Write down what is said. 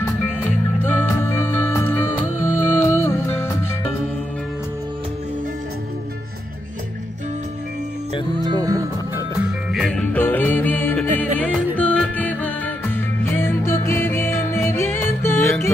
Viento, viento que viene, viento que va, viento que viene, viento que.